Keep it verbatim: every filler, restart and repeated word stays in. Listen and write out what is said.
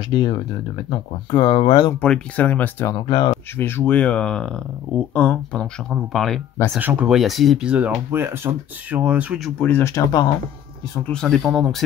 H D de, de maintenant, quoi. Donc, euh, voilà donc pour les Pixel Remaster. Donc là, je vais jouer euh, au un pendant que je suis en train de vous parler. Bah, sachant que ouais, il y a six épisodes. Alors vous pouvez, sur, sur Switch, vous pouvez les acheter un par un. Ils sont tous indépendants, donc c'est